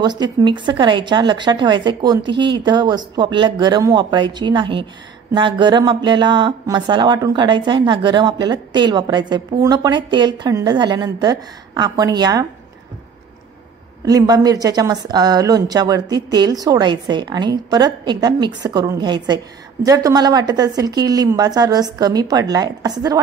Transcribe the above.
व्यवस्थित मिक्स करायच्या. लक्षात ठेवायचं आहे, कोणतीही इथं वस्तू आपल्याला गरम वापरायची नाही. ना गरम आपल्याला मसाला वाटून काढायचा आहे, ना गरम आपल्याला तेल वापरायचं आहे. पूर्णपणे तेल थंड झाल्यानंतर आपण या लिंबा मिरच्याच्या लोणच्यावरती तेल सोडायचं आहे आणि परत एकदा मिक्स करून घ्यायचं आहे. जर तुम्हाला वाटत असेल की लिंबाचा रस कमी पडलाय असं जर